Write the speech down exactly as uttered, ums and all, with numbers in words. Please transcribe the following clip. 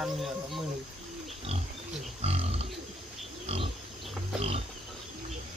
Ăn nó mười.